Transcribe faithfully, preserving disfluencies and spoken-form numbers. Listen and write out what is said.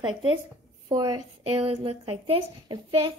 Like this. Fourth, it would look like this. And fifth,